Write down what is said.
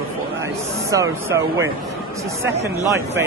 Before. That is so, so weird. It's the second light.